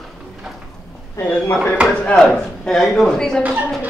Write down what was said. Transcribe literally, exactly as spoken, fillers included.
Hey, look at my favorite person, Alex. Hey, how you doing? Please, I'm just trying to